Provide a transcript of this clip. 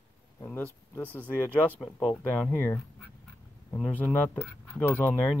And this is the adjustment bolt down here. And there's a nut that goes on there, and